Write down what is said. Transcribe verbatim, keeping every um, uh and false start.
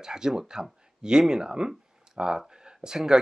자지 못함, 예민함, 아, 생각.